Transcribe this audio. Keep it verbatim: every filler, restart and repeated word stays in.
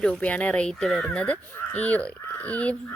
രൂപയാണ് റേറ്റ് വരുന്നത്. ഈ ഈ.